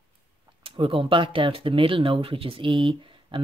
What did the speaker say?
We're going back down to the middle note, which is E, and